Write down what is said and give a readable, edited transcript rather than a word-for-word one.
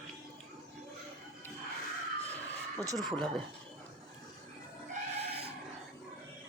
প্রচুর ফুল হবে।